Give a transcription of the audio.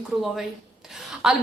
Królowej. Albo